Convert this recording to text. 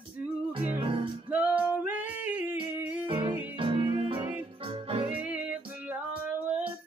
To him glory. Give the Lord.